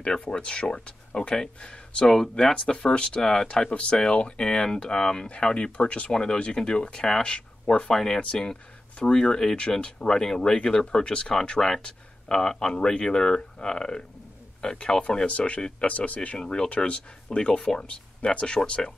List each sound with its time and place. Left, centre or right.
0.2 s speech: left
7.9 s speech: centre